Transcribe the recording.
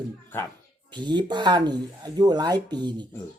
ครับ ผีป่านี่ อายุหลายปีนี่ เออ